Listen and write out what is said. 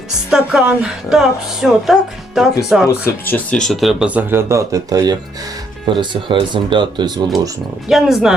Стакан. Так, все, так, Такий спосіб частіше треба заглядати, та як пересихає земля, то й зволожувати. Я не знаю.